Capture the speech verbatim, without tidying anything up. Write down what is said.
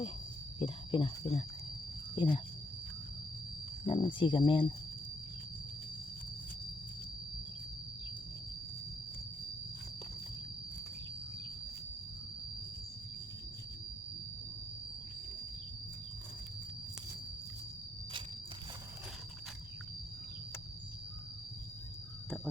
พี่นะพี่นะพี่นะ พี่นะ นั่นมันสีกับแมน